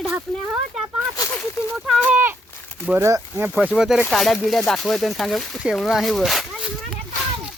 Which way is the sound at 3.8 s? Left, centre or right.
Centre.